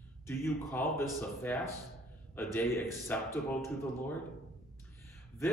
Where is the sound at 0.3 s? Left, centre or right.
Centre.